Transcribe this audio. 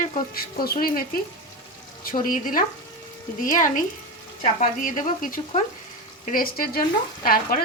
কসুরি মেথি ছড়িয়ে দিলাম, দিয়ে আমি চাপা দিয়ে দেবো কিছুক্ষণ রেস্টের জন্য, তারপরে।